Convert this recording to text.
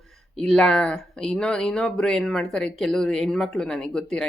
ಇಲ್ಲ ಇನ್ನೊಬ್ಬರು ಏನು ಮಾಡ್ತಾರೆ, ಕೆಲವರು ಹೆಣ್ಮಕ್ಳು ನನಗೆ ಗೊತ್ತಿರೋ.